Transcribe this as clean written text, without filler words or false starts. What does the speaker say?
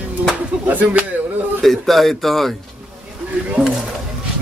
Hace un video, boludo. Está.